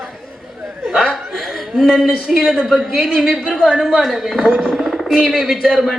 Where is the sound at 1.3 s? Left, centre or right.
Centre.